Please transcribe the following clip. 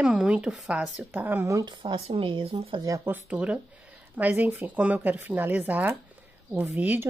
É muito fácil, tá? Muito fácil mesmo fazer a costura. Mas, enfim, como eu quero finalizar o vídeo,